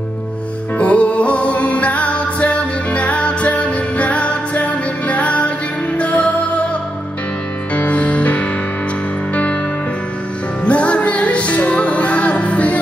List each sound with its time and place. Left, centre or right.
0.7 s music: left
7.7 s music: left
10.6 s music: left